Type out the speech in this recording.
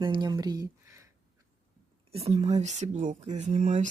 Мрії. Знімаю всі блоки, знімаю.